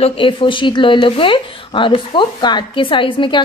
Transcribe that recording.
लोग A4 sheet ले लोगे और उसको कार्ड के साइज में क्या।